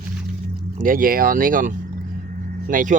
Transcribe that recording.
เดี๋ยวแย่เอานี้ก่อน ในช่วง